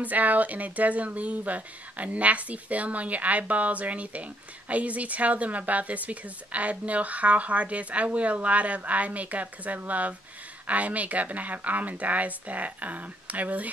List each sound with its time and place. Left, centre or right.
0.0 s speech: right